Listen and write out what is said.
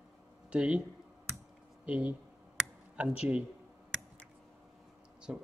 D, E, and G. So